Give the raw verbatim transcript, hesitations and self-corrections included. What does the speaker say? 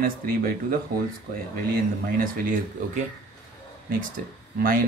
Minus three by two the whole square. வெளியே இந்த minus வெளியே இருக்குது. Okay, next minus.